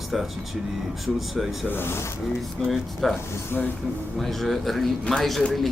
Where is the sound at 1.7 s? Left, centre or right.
Left.